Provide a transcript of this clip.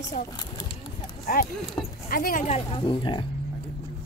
Alright, I think I got it now. Okay.